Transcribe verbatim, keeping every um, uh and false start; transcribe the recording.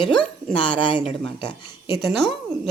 పేరు నారాయణుడు అన్నమాట. ఇతను.